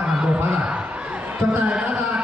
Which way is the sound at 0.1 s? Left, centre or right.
Centre.